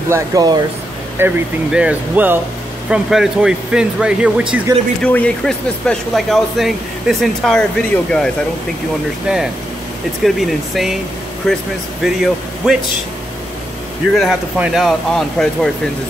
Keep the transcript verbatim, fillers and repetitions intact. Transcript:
Black gars, everything there as well from Predatory Fins right here, which he's gonna be doing a Christmas special, like I was saying this entire video, guys. I don't think you understand. It's gonna be an insane Christmas video, which you're gonna have to find out on Predatory Fins'